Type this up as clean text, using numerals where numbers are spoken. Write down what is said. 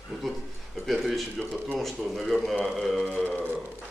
Но тут опять речь идет о том, что, наверное,